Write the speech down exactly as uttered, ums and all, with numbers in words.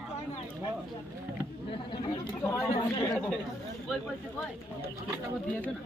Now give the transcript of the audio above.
দিয়েছে না।